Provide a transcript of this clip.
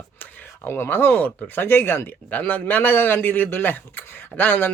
அவங்க மகன் ஒருத்தர் சஞ்சய் காந்தி, அதான் மேனகா காந்தி இருக்குது இல்லை, அதான் அந்த.